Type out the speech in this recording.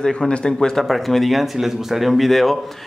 Dejo en esta encuesta para que me digan si les gustaría un video.